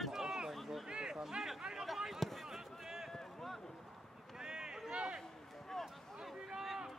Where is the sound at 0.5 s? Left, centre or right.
Centre.